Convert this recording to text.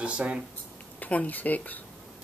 Just saying. 26.